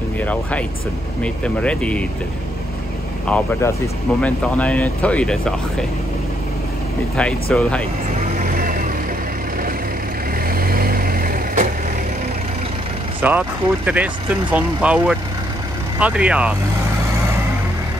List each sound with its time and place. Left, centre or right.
0.2 s speech: centre
3.3 s speech: centre
7.2 s speech: centre
8.4 s vehicle: right
10.5 s vehicle: right
13.2 s speech: centre